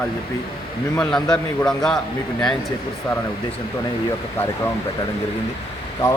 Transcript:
చెప్పి మిమ్మల్ని అందరినీ కూడా మీకు న్యాయం చేకూరుస్తారనే ఉద్దేశంతోనే ఈ యొక్క కార్యక్రమం పెట్టడం జరిగింది.